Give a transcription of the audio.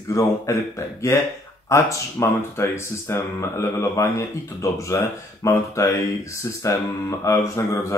Grą RPG, acz mamy tutaj system levelowania i to dobrze. Mamy tutaj system różnego rodzaju.